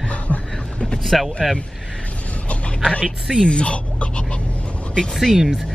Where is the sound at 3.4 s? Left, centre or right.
Left.